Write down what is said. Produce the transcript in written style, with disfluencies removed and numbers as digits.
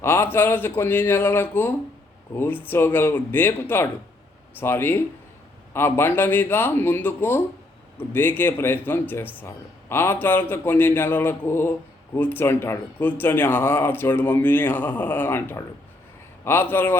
ఆ తర్వాత కొన్ని నెలలకు కూర్చోగలవు, దేకుతాడు. సారీ, ఆ బండ మీద ముందుకు దేకే ప్రయత్నం చేస్తాడు. ఆ తర్వాత కొన్ని నెలలకు కూర్చుంటాడు. కూర్చొని ఆహా చూడు మమ్మీ ఆహా అంటాడు. ఆ తర్వాత.